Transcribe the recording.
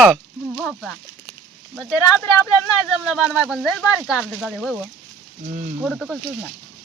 बापा, मग ते रात्री आपल्याला नाही जमलं बांधवाय, पण लय बारीक कारले झाले. होय हो. थोडं तर कसलंच नाही.